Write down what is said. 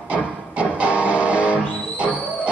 (no speech)